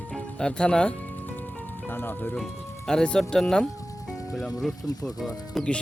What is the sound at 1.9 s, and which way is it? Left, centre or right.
Speech, left.